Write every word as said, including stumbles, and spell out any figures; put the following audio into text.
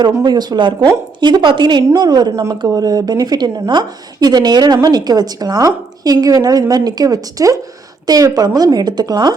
ரொம்ப யூஸ்ஃபுல்லாக இருக்கும். இது பார்த்திங்கன்னா இன்னொரு ஒரு நமக்கு ஒரு பெனிஃபிட் என்னென்னா, இதை நேராக நம்ம நிற்க வச்சுக்கலாம். எங்கே வேணாலும் இது மாதிரி நிற்க வச்சுட்டு தேவைப்படும் போது நம்ம எடுத்துக்கலாம்.